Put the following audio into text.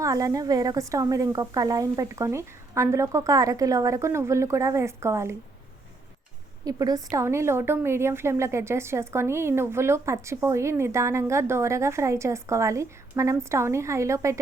అలానే వేరొక స్టవ్ మీద ఇంకొక కళాయిని పెట్టుకొని అందులోకి ఒక అరకిలో వరకు నువ్వులు కూడా వేసుకోవాలి. ఇప్పుడు స్టవ్ని లో టు మీడియం ఫ్లేమ్లోకి అడ్జస్ట్ చేసుకొని ఈ నువ్వులు పచ్చిపోయి నిదానంగా దోరగా ఫ్రై చేసుకోవాలి. మనం స్టవ్ని హైలో పెట్టి.